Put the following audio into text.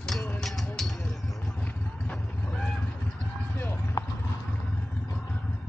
Still in that hole together. Still.